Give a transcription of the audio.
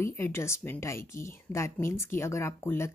Adjustment आएगी। That means कि अगर आपको लगता